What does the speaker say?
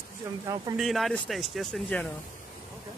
I'm from the United States, just in general. Okay.